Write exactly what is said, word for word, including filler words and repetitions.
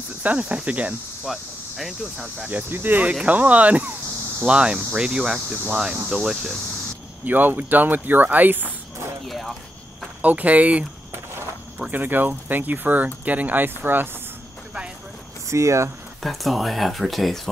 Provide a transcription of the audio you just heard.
Sound effect again. What? I didn't do a sound effect. Yes, you did. No, I didn't. Come on. Lime. Radioactive lime. Delicious. You all done with your ice? Yeah. Okay. We're gonna go. Thank you for getting ice for us. Goodbye, Edward. See ya. That's all I have for today's vlog.